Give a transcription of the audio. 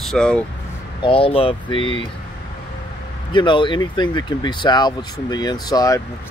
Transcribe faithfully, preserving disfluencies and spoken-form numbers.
So all of the, you know, anything that can be salvaged from the inside.